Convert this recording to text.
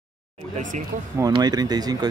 35. Como 9:35.